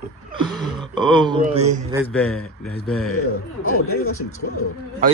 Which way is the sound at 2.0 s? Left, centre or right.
Centre.